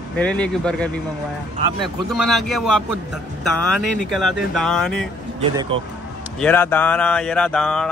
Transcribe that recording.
मेरे लिए क्यों बर्गर नहीं मंगवाया? आपने खुद मना किया, वो आपको दाने निकल आते हैं, दाने। ये देखो, ये रहा दाना, ये रहा दाना।